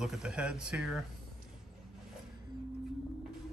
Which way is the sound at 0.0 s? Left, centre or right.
Centre.